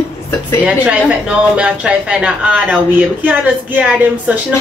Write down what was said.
So I try find, no, I try find a harder way. I can't just give her them so she not.